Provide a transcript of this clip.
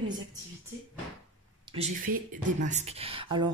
Mes activités, j'ai fait des masques. Alors,